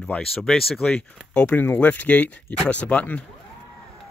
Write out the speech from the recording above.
Device. So basically, opening the lift gate, you press the button.